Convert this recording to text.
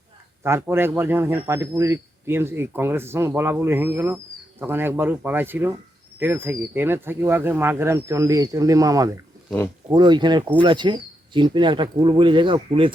তারপরে একবার যখন এখানে পাটিপুরির টিএমসি কংগ্রেসের সঙ্গে বলা বলি হয়ে গেল, তখন একবার ও পালাইছিল ট্রেনের থেকে ও আগে মাগ্রাম চণ্ডী মা আমাদের কুল, ওইখানে কুল আছে চিনপিনে একটা কুল বলে জায়গা, কুলে।